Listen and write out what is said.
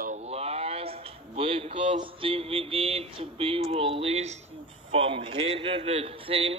The last Wiggles DVD to be released from Hit Entertainment.